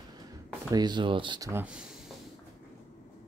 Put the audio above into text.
Производства.